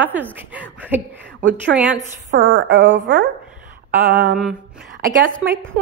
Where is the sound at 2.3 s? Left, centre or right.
Right.